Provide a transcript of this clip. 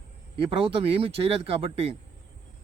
ఈ ప్రభుత్వం ఏమీ చేయలేదు కాబట్టి.